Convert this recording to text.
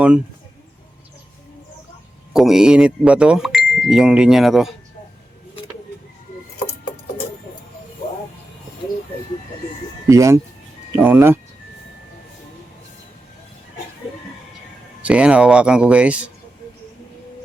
Kung iinit ba to, yung linya na to. Yan, nauna. So yan, hawakan ko guys.